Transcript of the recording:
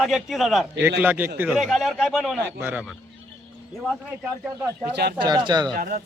1,31,000. 1,31,000. गिऱ्हाईक आल्यावर काय पण होणार. बराबर. हे वासरं आहे, चार चार दात, चार चार चार.